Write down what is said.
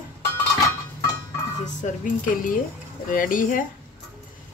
ये सर्विंग के लिए रेडी है।